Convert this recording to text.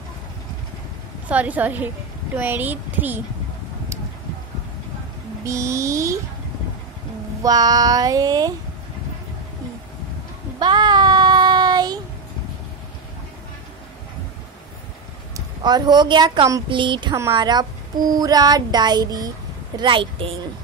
Sorry 23 B Y bye. और हो गया कंप्लीट हमारा पूरा डायरी राइटिंग।